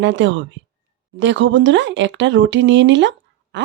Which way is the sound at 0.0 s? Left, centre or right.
Right.